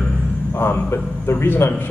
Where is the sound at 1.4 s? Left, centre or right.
Left.